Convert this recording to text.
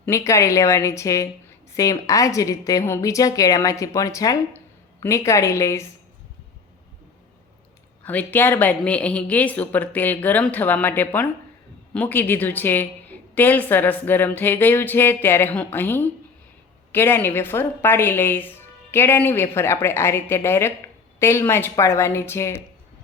નીકાળી લેવાની છે. સેમ આ જ રીતે હું બીજા કેળામાંથી પણ છાલ નીકાળી લઈશ. હવે ત્યારબાદ મેં અહીં ગેસ ઉપર તેલ ગરમ થવા માટે પણ મૂકી દીધું છે. તેલ સરસ ગરમ થઈ ગયું છે ત્યારે હું અહીં કેળાની વેફર પાડી લઈશ. કેળાની વેફર આપણે આ રીતે ડાયરેક્ટ તેલમાં જ પાડવાની છે.